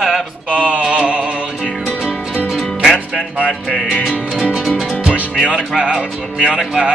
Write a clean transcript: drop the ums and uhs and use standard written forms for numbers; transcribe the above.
Have a ball, you can't spend my pay. Push me on a crowd, put me on a cloud.